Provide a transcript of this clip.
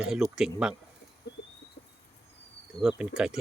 ให้ลูกเก่งมาก ถือว่าเป็นไก่ที่